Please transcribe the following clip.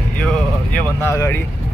योभन्दा अगाडि।